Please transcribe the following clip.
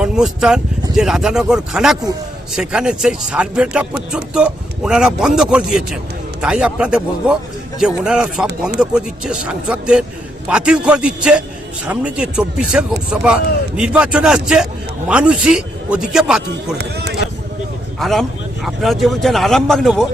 জন্মস্থান যে রাধানগর খানাকুল, সেখানে সেই সার্ভেটা পর্যন্ত ওনারা বন্ধ করে দিয়েছেন। তাই আপনাদের বলবো যে ওনারা সব বন্ধ করে দিচ্ছে, সাংসদদের বাতিল করে দিচ্ছে। সামনে যে 24-এর লোকসভা নির্বাচন আসছে, মানুষই ওদিকে বাতিল করে দেবে। আপনারা যে বলছেন আরামবাগ নেবো।